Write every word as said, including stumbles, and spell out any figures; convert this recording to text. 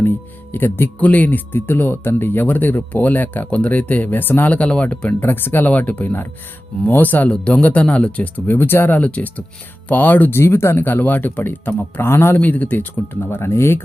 ఇక దిక్కులేని స్థితిలో తండ్రి ఎవరి దగ్గర పోలేక కొందరైతే వ్యసనాలకు అలవాటు పోయిన, డ్రగ్స్కి అలవాటు పోయినారు, మోసాలు, దొంగతనాలు చేస్తూ, వ్యభిచారాలు చేస్తూ, పాడు జీవితానికి అలవాటు పడి తమ ప్రాణాల మీదకి తెచ్చుకుంటున్న వారు అనేక.